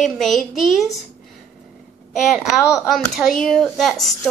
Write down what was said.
Made these, and I'll tell you that story.